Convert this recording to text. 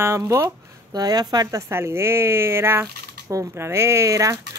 Mambo. Todavía falta salidera, compradera.